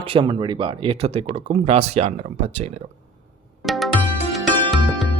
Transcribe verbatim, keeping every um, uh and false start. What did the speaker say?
அம்மன் வழிபாடு ஏற்றத்தை கொடுக்கும். ராசியா நிறம் பச்சை நிறம்.